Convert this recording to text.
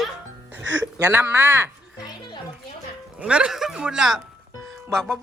อย่านำมา มุดแล้ว บอกว่า